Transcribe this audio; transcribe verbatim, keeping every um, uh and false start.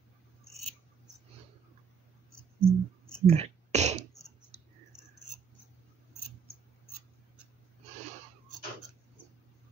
음, 이렇게.